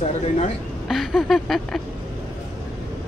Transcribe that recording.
Saturday night.